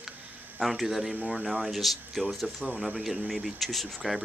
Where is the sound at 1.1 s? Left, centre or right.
Right.